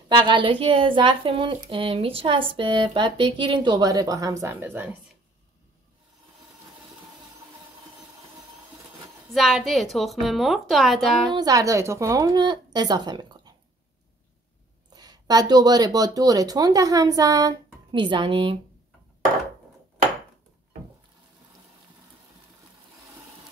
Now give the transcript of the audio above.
بغلای ظرفمون میچسبه، بعد بگیرین دوباره با همزن بزنید. زرده تخم مرغ 2 عدد، زرده تخم مرغ اضافه می‌کنیم و دوباره با دور تند همزن می‌زنیم.